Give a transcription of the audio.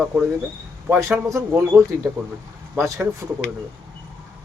করে দেবে। পয়সার মতন গোল গোল তিনটা করবেন, মাঝখানে ফুটো করে নেবেন।